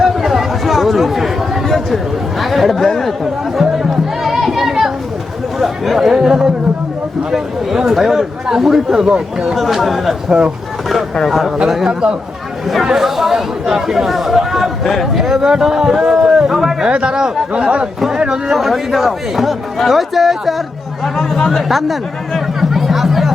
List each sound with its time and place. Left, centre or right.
0.0 s chatter: centre
2.4 s a man's voice: centre
3.6 s music: centre
5.5 s a man's voice: centre
6.1 s speech: centre
9.6 s a man's voice: centre
11.3 s a man's voice: centre
12.8 s speech: centre
16.8 s speech: right
18.1 s a sound: centre
18.5 s a man's voice: centre
22.7 s music: centre